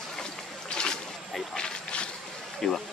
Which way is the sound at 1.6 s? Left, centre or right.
Left.